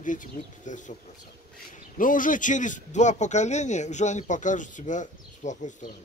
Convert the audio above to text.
Дети будут китайцы 100%. Но уже через два поколения уже они покажут себя с плохой стороны.